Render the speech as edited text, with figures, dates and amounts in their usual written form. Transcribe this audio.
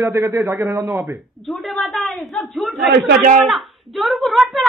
जाते कहते जाके रह जाना वहाँ पे। झूठे बात है सब झूठ। रिश्ता क्या है? जोरू को रोड पे।